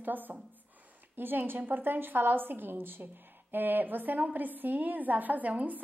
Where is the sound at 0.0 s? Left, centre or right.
Right.